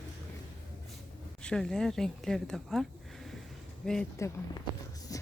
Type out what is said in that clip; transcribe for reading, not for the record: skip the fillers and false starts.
Şöyle renkleri de var. Ve devam ediyoruz.